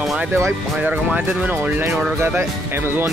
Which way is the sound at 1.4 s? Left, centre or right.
Right.